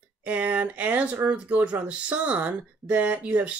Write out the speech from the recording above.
And as Earth goes around the sun, that you have